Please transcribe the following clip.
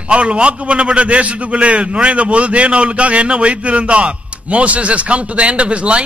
அவர்கள் வாக்கு பண்ணப்பட்ட தேசத்துக்குள்ளே நுழைந்த போது தேவன் அவர்களுக்காக என்ன வைத்திருந்தார்? Moses has come to the end of his life.